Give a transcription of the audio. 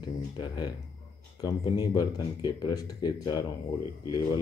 है। कंपनी बर्तन के पृष्ठ के चारों ओर एक लेबल।